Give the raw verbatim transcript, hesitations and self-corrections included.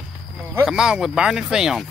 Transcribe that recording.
Come on, we're burning film.